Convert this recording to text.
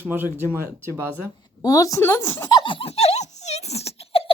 Może gdzie macie bazę? Łączno 43.